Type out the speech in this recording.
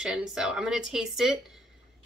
So I'm going to taste it.